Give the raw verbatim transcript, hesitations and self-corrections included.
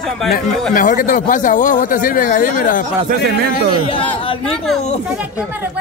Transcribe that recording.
Me, mejor que te los pase a vos, vos te sirven ahí, mira, para hacer cemento. Al mico.